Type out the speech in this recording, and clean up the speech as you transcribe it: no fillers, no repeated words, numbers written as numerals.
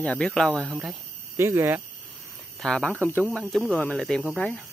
Giờ biết lâu rồi không thấy, tiếc ghê á. Thà bắn không trúng, bắn trúng rồi mà lại tìm không thấy.